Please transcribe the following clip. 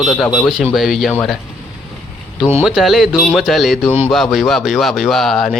હતા ભાઈ વસીમભાઈ આવી ગયા અમારે. ધૂમ મચાલે, ધૂમ મચાલે, ધૂમ. વાહ ભાઈ વાહ ભાઈ વાહ ભાઈ વાહ. અને.